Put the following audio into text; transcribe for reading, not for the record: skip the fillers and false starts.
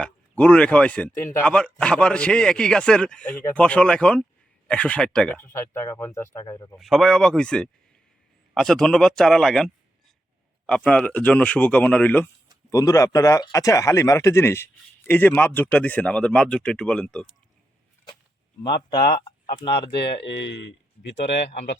গরু রেখা খাওয়াইছেন। 3টা। আবার সেই একই গাছের একই গাছের ফসল এখন 160 টাকা। 160 টাকা, 50 টাকা এরকম। সবাই অবাক হইছে। আচ্ছা, ধন্যবাদ, চারা লাগান, আপনার জন্য শুভকামনা রইল। বন্ধুরা আপনারা, আচ্ছা হালিম, আর একটা জিনিস, এই যে মাপজোকটা দিছেন, আমাদের মাপজোকটা একটু বলেন তো। মাপটা আপনার যে এই ভিতরে আমরা।